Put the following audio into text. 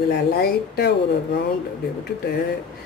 இதில் லைட்டாக ஒரு ரவுண்ட் அப்படி விட்டுட்டு.